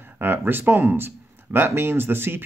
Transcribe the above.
responds. That means the CPU